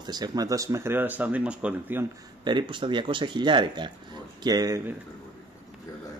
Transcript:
Έχουμε δώσει μέχρι τώρα σαν Δήμος Κορινθίων περίπου στα 200 χιλιάρικα. Και...